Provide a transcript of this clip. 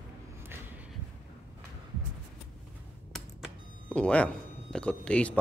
Oh wow, they got these.